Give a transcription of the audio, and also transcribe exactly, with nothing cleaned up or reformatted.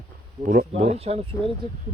Bura- Su daha hiç hani su verecek.